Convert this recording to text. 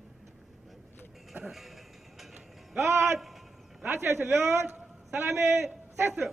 Guard, राष्ट्रीय salute, सलामी, शस्त्र।